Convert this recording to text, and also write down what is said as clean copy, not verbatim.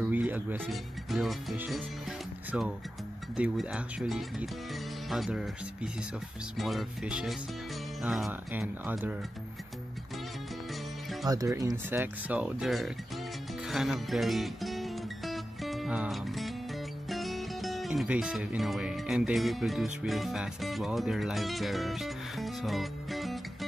Really aggressive little fishes, so they would actually eat other species of smaller fishes and other insects. So they're kind of very invasive in a way, and they reproduce really fast as well. They're live bearers. So.